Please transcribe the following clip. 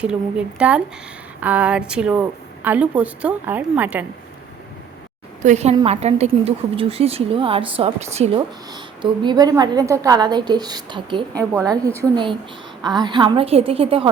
ছিল মুগের ডাল, আর ছিল আলু পোস্ত আর মাটন। তো এখানে মাটনটা কিন্তু খুব জুসি ছিল আর সফট ছিল। তো বিয়েবাড়ির মাটনের তো একটা আলাদাই টেস্ট থাকে, বলার কিছু নেই। আর আমরা খেতে খেতে।